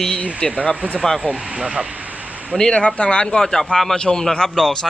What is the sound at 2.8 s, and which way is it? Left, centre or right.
Speech, left.